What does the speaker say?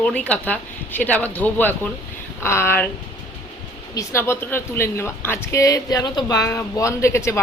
কাঁথা, সেটা আবার ধোবো এখন। আর বিছনাপত্রটা তুলে নিলাম। আজকে জানো তো বন্ধ রেখেছে।